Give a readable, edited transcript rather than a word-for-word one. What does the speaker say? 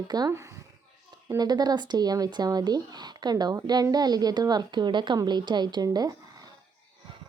എന്നിട്ടിത് റെസ്റ്റ് ചെയ്യാൻ വെച്ചാൽ മതി. കണ്ടോ, രണ്ട് അലിഗേറ്റർ വർക്ക് ഇവിടെ കംപ്ലീറ്റ് ആയിട്ടുണ്ട്.